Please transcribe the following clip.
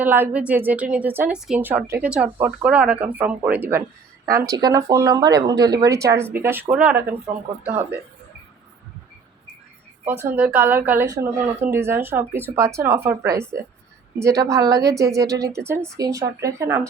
লাগবে, যে যেটা নিতে চান স্ক্রিনশট রেখে ঝটপট করে অর্ডার কনফার্ম করে দিবেন। নাম, ঠিকানা, ফোন নাম্বার এবং ডেলিভারি চার্জ বিকাশ করে অর্ডার কনফার্ম করতে হবে। পছন্দের কালার কালেকশন, নতুন নতুন ডিজাইন সব কিছু পাচ্ছেন অফার প্রাইসে। যেটা ভাল লাগে, যে যেটা নিতে চান স্ক্রিনশট রেখে নাম।